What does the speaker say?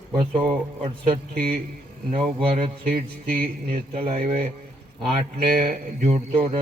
268થી નવ Bharat સીડ્સથી national highway 8ને જોડતો.